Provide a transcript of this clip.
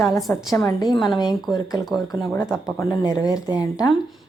చాలా సత్యం అండి. మనం ఏం కోరికలు కోరుకున్నా కూడా తప్పకుండా నెరవేరుతాయంట.